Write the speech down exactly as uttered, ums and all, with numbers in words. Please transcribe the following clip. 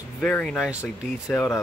Very nicely detailed. I